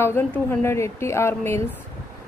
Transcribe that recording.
1280 are males.